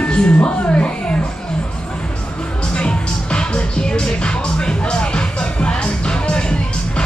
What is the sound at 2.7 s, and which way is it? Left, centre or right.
Music, left.